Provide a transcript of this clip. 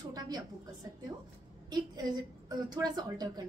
छोटा भी आप बुक कर सकते हो, एक थोड़ा सा ऑल्टर करना।